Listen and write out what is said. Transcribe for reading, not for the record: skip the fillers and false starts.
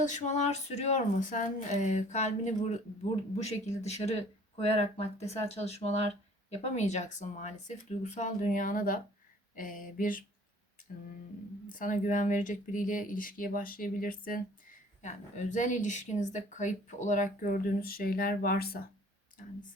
Çalışmalar sürüyor mu? Sen kalbini bu şekilde dışarı koyarak maddesel çalışmalar yapamayacaksın maalesef. Duygusal dünyana da bir sana güven verecek biriyle ilişkiye başlayabilirsin. Yani özel ilişkinizde kayıp olarak gördüğünüz şeyler varsa, yani.